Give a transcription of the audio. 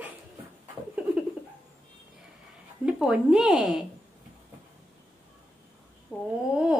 എന്റെ പൊന്നേ. ഓ.